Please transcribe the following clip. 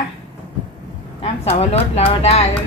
น้ำเสาวรสเราได้แล้ว